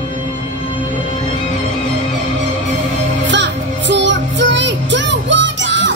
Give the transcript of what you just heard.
5, 4, 3, 2, 1, go!